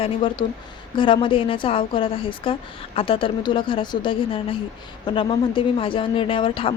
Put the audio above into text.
आणि वरतून घरामध्ये येण्याचा आव करत आहेस का? आता तर मी तुला घरातसुद्धा घेणार नाही. पण रमा म्हणते, मी माझ्या निर्णयावर ठाम.